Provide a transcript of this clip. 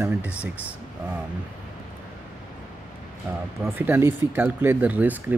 76 profit. And if we calculate the risk